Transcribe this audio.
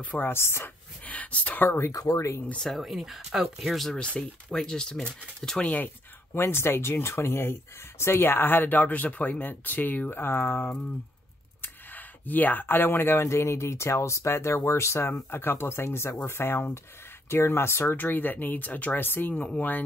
Before I start recording. So, oh, here's the receipt. Wait just a minute. The 28th, Wednesday, June 28th. So, yeah, I had a doctor's appointment to, yeah, I don't want to go into any details, but there were a couple of things that were found during my surgery that needs addressing. One